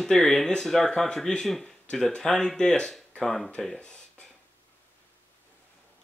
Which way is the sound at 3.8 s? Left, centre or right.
Left.